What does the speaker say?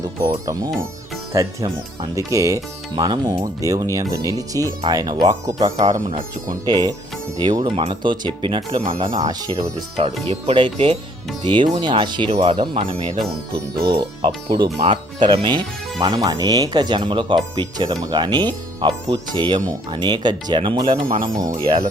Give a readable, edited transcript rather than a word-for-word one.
పొందుకోవటము తథ్యము. అందుకే మనము దేవుని యందు నిలిచి ఆయన వాక్కు ప్రకారం నడుచుకుంటే దేవుడు మనతో చెప్పినట్లు మనలను ఆశీర్వదిస్తాడు. ఎప్పుడైతే దేవుని ఆశీర్వాదం మన మీద ఉంటుందో అప్పుడు మాత్రమే మనం అనేక జనములకు అప్పు ఇచ్చేదము కానీ అప్పు చేయము. అనేక జనములను మనము.